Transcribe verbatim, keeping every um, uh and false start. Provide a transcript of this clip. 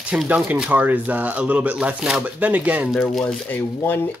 Tim Duncan card is uh, a little bit less now, but then again, there was a one